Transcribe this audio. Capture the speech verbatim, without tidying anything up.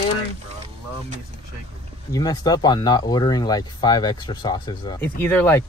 Bro, I love me some chicken. You messed up on not ordering like five extra sauces though. It's either like